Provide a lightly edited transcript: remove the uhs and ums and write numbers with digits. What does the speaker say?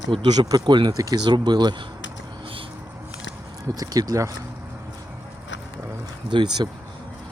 От дуже прикольно такі зробили. Отакі для. Дивіться.